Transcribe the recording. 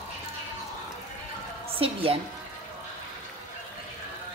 C'est bien.